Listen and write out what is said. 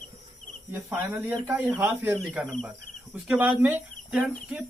ये final year का, ये हाफ ईयरली का नंबर। उसके बाद में 10th के।